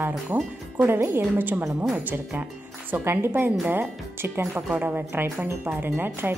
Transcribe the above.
இருக்கும். கூடவே எலுமிச்சம்பழமும் வச்சுருக்கேன். ஸோ கண்டிப்பாக இந்த சிக்கன் பக்கோடாவை ட்ரை பண்ணி பாருங்கள். ட்ரை